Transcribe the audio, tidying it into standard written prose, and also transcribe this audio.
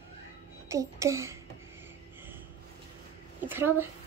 इधर।